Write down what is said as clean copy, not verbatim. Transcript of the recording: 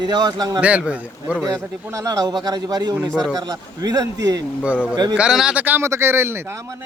ते द्यावाच लागणार त्यांना. द्यायला पाहिजे, बरोबर आहे. त्यासाठी पुन्हा लढा उभा करायची बारी येऊ नये, सरकारला विनंती आहे. बरोबर आहे. कारण आता काम तर काही राहील नाही. काम.